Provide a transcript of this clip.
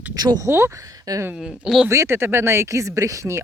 Чого ловити тебе на якійсь брехні?